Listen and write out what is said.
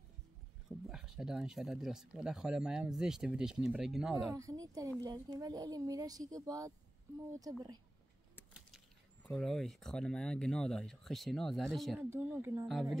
خب انشالله انشالله درست. ولی خاله مریم زشته ولش کنیم برای گناه داره. نه خنی ترین بلد کنیم ولی الی میرشی که بعد موت بری. کاراوی خاله مریم گناه داره. خشنا زده شد. دونو گناه داره.